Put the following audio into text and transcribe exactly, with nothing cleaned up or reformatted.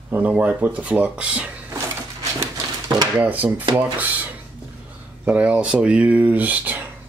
I don't know where I put the flux, but I got some flux that I also used.